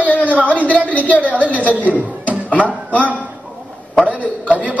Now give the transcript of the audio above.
അവൻ ഇതിനായിട്ട് ഇരിക്കട്ടെ, അതല്ലേ ശല്യം. അണ്ണാ പടയില് കരിയപ്പ.